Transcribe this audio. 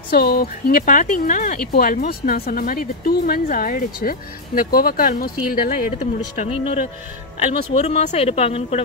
So இங்கே பார்த்தீங்கன்னா இப்போது ஆல்மோஸ்ட் நான் சொன்ன மாதிரி இது 2 months ஆயிடுச்சு. இந்த கோவக்காய் ஆல்மோஸ்ட் ஈல்டெல்லாம் எடுத்து முடிச்சிட்டாங்க. இன்னொரு ஆல்மோஸ்ட் ஒரு மாதம் எடுப்பாங்கன்னு கூட.